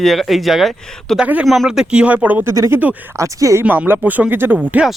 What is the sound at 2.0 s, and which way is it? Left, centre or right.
Speech, right.